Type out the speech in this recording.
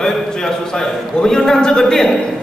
主耶稣。我们要让这个殿。